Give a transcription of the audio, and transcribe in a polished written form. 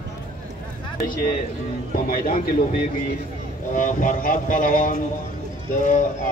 چې په میدان کې لوبېږي فرهاد پهلوان د.